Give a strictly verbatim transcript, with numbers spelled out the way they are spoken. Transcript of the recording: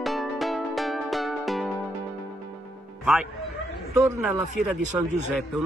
Vai! Torna alla Fiera di San Giuseppe.